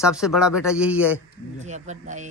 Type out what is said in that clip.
सबसे बड़ा बेटा यही है? जी, बड़ा।